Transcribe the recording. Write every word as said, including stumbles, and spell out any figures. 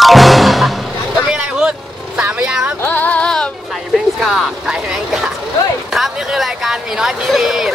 ก็มีอะไรพูดสามพยางค์ครับ เออ ไข่แมงกา ไข่แมงกาครับนี่คือรายการหมีน้อยทีวี